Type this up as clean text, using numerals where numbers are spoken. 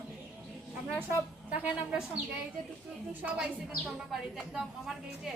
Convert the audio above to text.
আপনারা সব থাকেন আমরার সঙ্গে। এই যে টুকটুক টুকটুক সব আইছে কিন্তু আমরা বাড়িতে, একদম আমার গেটে।